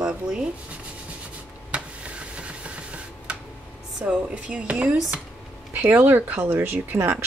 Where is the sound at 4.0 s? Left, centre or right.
Centre; by 7.2 s right.